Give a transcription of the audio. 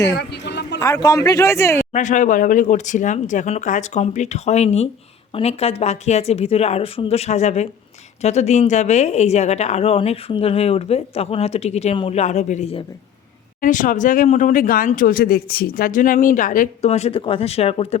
আর complete হয়েছে? আমরা সবাই বলাবলি করছিলাম যে এখনও কাজ কমপ্লিট হয়নি, অনেক কাজ বাকি আছে, ভিতরে আরও সুন্দর সাজাবে। যত দিন যাবে এই জায়গাটা আরও অনেক সুন্দর হয়ে উঠবে, তখন হয়তো টিকিটের মূল্য আরও বেড়ে যাবে। এখানে সব জায়গায় মোটামুটি গান চলছে দেখছি, যার জন্য আমি ডাইরেক্ট তোমার সাথে কথা শেয়ার করতে।